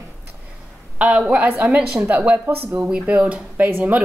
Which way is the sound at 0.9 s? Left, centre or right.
Centre.